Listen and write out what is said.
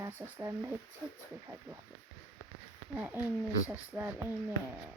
Səslərində heç bir fərq yoxdur. Yəni eyni səslər, eyni.